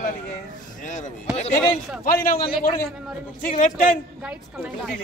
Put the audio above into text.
பாத்தீங்கன்னா அவங்க அங்க போடுங்க. சீக்கிரம் left hand. Guides command.